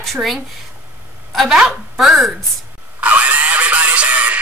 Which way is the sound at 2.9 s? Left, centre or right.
Centre.